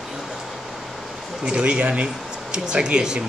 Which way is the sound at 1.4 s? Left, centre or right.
Right.